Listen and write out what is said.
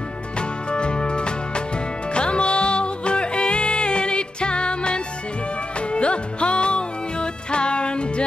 Come over anytime and see the home you're tiring.